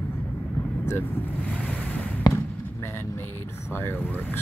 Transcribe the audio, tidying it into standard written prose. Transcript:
The man-made fireworks.